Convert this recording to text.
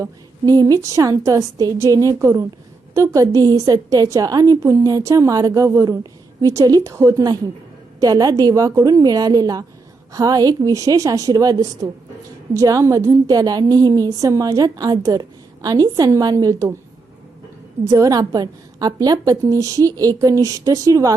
नेहमीच शांत असते, जेणेकरून तो कधीही सत्याच्या आणि पुण्याच्या मार्गावरून विचलित होत नाही. त्याला देवाकडून मिळालेला हा एक विशेष आशीर्वाद असतो, ज्यामधून त्याला नेहमी समाजात आदर आणि सन्मान मिळतो. जर आपण आपल्या पत्नीशी एकनिष्ठशी.